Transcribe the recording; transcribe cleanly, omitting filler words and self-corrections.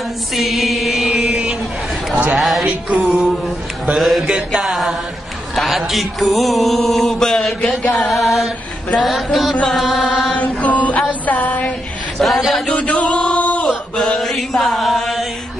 Sing jariku bergetar, kakiku bergegar, nak kembangku asai, saja duduk berimbai.